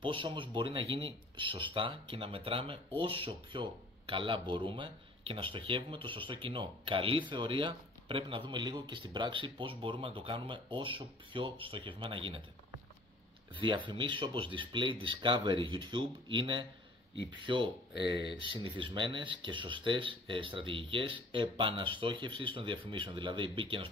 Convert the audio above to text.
Πώς όμως μπορεί να γίνει σωστά και να μετράμε όσο πιο καλά μπορούμε και να στοχεύουμε το σωστό κοινό; Καλή θεωρία, πρέπει να δούμε λίγο και στην πράξη πώς μπορούμε να το κάνουμε όσο πιο στοχευμένα γίνεται. Διαφημίσεις όπως Display, Discovery, YouTube είναι οι πιο συνηθισμένες και σωστές στρατηγικές επαναστόχευσης των διαφημίσεων. Δηλαδή, μπήκε ένας